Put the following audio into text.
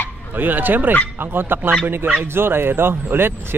O yun, at syempre, ang contact number ni Kuya Exor ay ito, ulit,